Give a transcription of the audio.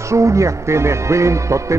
Uñas, tenés vento, tenés.